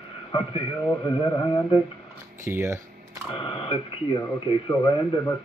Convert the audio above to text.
Up the hill, is that a Hyundai? Kia. That's Kia. Okay, so Hyundai must